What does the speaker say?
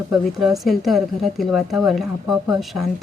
पवित्र असेल तर घरातील वातावरण आपोआप शांत.